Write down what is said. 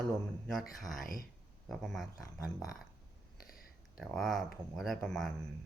รวมยอดขายก็ประมาณ 3,000 บาท แต่ว่าผมก็ได้ประมาณ